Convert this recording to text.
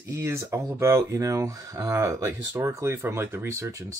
Is all about, you know, like historically from like the research and